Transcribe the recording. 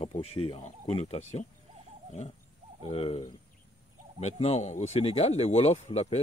Rapproché en connotation. Hein. Maintenant, au Sénégal, les Wolofs l'appellent